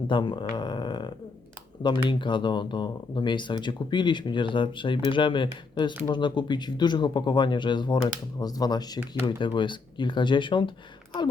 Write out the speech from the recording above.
Dam linka do miejsca, gdzie kupiliśmy, gdzie zazwyczaj bierzemy. To jest, można kupić w dużych opakowaniach, że jest worek tam chyba z 12 kg i tego jest kilkadziesiąt, albo